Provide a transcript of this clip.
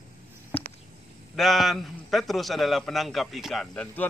Dan Petrus adalah penangkap ikan. Dan Tuhan